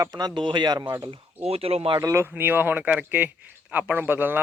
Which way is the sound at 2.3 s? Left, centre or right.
Right.